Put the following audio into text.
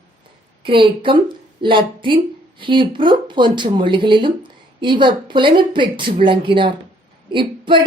கிரேக்கம், Latin, Hebrew போன்ற மொழிகளிலும் இவர் புலமை பெற்று விளங்கினார். இப்படி.